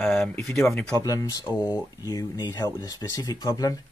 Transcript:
If you do have any problems or you need help with a specific problem,